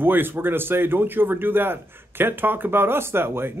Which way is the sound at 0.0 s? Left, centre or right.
Right.